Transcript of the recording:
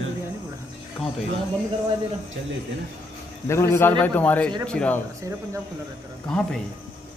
कहाँ पे? यहाँ बंद करवा दे रहा। चल लेते ना। देख लो विकास भाई तुम्हारे चिराग। शेरे पंजाब खुला रहता है। कहाँ पे है?